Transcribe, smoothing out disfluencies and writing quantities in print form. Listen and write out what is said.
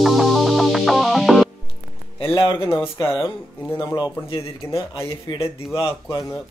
എല്ലാവർക്കും നമസ്കാരം. ഇന്ന് നമ്മൾ ഓപ്പൺ ചെയ്തിരിക്കുന്ന IFBയുടെ ദിവ അക്വ എന്ന